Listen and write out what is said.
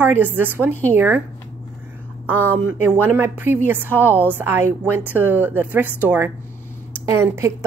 Card is this one here. In one of my previous hauls, I went to the thrift store and picked